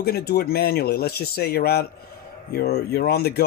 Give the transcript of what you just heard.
We're going to do it manually. Let's just say you're out, you're on the go.